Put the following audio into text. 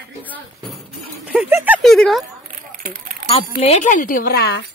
ఇదిగో ఆ ప్లేట్లు అన్నిటి ఇవ్వరా.